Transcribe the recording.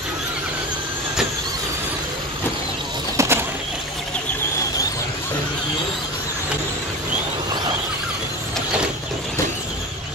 White.